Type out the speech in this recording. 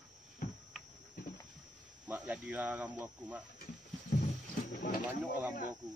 Mak, jadilah rambo aku, Mak. Banyak rambo aku.